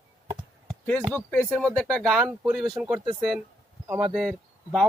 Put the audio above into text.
Facebook পেজের মধ্যে একটা গান পরিবেশন করতেছেন আমাদের।